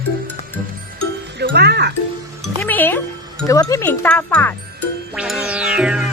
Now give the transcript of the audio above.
หรือว่า พี่หมิง หรือว่าพี่หมิงตาฝาด